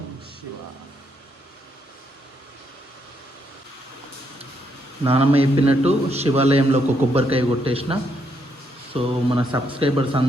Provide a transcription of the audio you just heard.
శివ. నానమ్మ చెప్పినట్టు శివాలయంలో ఒక కొబ్బరికాయ కొట్టేసిన. సో మన సబ్స్క్రైబర్స్.